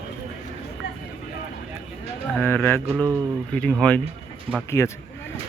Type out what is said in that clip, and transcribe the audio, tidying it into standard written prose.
র্যাকগুলো fitting হয়নি, বাকি আছে।